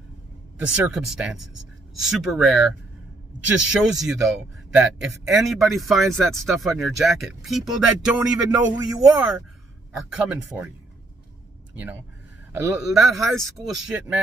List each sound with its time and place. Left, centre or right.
0.6 s a man's voice: centre
8.7 s speech: centre
9.9 s a man's voice: centre
11.7 s a man's voice: centre